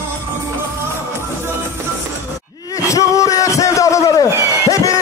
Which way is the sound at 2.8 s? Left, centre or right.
Left.